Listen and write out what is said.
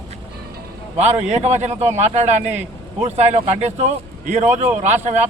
వారు ఏకవచనంతో మాట్లాడడాన్ని పూర్తి స్థాయిలో ఖండిస్తూ ఈరోజు రాష్ట్ర వ్యాప్త.